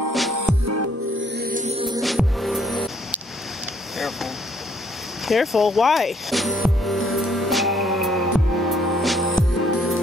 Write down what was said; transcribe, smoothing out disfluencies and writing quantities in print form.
Careful. Careful, why?